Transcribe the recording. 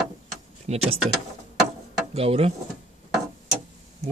prin această gaură.